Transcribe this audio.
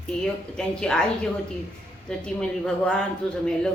ती एक त्यांची आई जी होती, तर ती म्हणली, भगवान, तुझं मी लग्न.